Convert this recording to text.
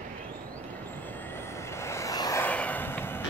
(no speech)